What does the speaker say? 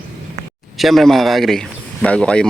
Siyempre mga kaagri, bago kayo